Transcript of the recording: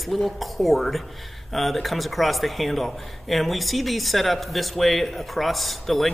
Little cord that comes across the handle. And we see these set up this way across the length.